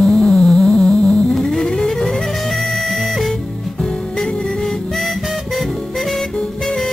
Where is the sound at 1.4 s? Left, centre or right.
Centre.